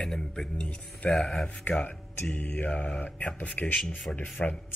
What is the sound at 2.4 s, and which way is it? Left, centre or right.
A man's voice, left.